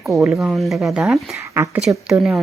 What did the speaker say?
కూల్గా ఉంది కదా. అక్క చెప్తూనే.